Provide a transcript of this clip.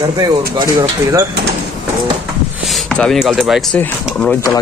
घर पे और गाड़ी को रखते इधर और चाबी निकालते बाइक से। और रोहित चला।